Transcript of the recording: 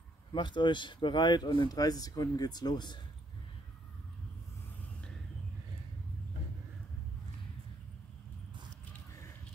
Macht euch bereit und in 30 Sekunden geht's los.